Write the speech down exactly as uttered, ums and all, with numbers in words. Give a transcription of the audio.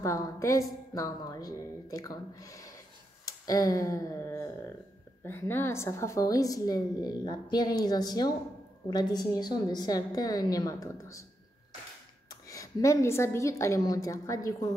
Parenthèse, non non, je déconne. Euh, هنا ça favorise la pérennisation ou la dissémination de certains nématodes. Même les habitudes alimentaires, قد يكون.